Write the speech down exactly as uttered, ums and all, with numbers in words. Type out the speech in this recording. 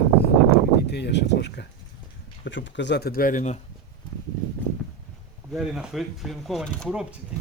Відійти я ще трошки хочу показати двері на двері на фі- філінкованій коробці.